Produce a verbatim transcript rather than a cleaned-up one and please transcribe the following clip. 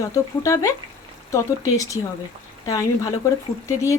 যত ফুটাবে তত টেস্টি হবে। তাই আমি ভালো করে ফুটতে দিয়ে।